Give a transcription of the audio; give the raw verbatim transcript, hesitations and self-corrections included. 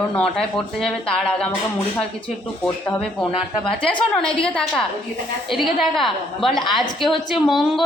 নটায় পড়তে যাবে, তার আগে আমাকে মুড়ি খাওয়ার কিছু একটু করতে হবে। পৌনে আটটা বাজে। শোনো না, এদিকে তাকা, এদিকে তাকা, বল আজকে হচ্ছে মঙ্গল।